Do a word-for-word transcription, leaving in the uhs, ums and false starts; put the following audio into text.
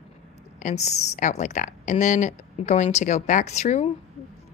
and out like that. And then going to go back through.